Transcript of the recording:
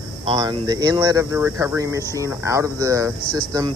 On the inlet of the recovery machine out of the system.